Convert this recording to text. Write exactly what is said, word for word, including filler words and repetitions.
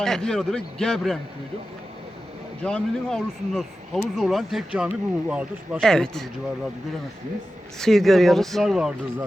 Yani diğer adı da Gebrem köyüdür. Caminin avlusunda havuzu olan tek cami bu vardır. Başka Evet. yoktur bu civarlarda, göremezsiniz. Suyu Burada görüyoruz. balıklar vardır zaten.